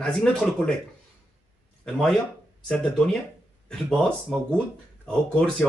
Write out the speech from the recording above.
عايزين ندخل الكلية. المية سد الدنيا، الباص موجود اهو، كرسي.